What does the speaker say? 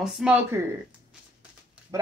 Smoke her. But